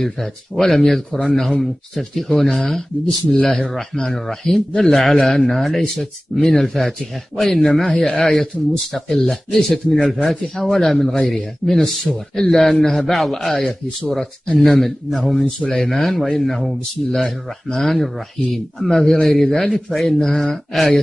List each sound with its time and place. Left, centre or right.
0.0 s speech: centre
6.3 s speech: centre
14.7 s speech: centre
15.3 s speech: left
15.7 s speech: centre